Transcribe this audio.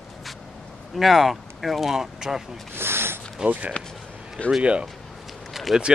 No, it won't. Trust me. Okay. Here we go. It's